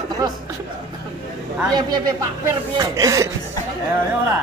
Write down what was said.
Terus piye piye piye Pak Pir piye? Ayo ora.